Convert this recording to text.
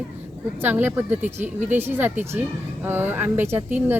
खूप चांगल्या पद्धतीची विदेशी जातीची आंब्याच्या तीन.